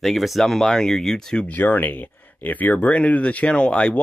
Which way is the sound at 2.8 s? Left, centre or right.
Left.